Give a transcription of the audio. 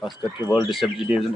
खास करके world disability day.